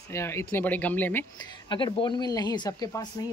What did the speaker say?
इतने बड़े गमले में। अगर बोन मील नहीं, सबके पास नहीं।